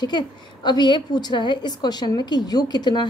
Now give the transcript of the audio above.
ठीक है, अब ये पूछ रहा है इस क्वेश्चन में कि u कितना।